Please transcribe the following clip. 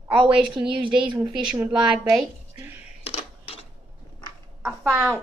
Always can use these when fishing with live bait. I found